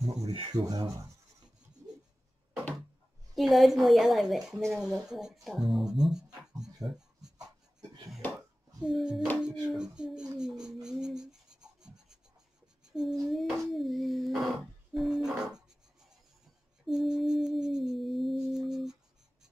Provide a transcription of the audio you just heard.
I'm not really sure how. Do loads more yellow bits and then it'll look like a star. Mm-hmm. Okay. Do some yellow. This colour.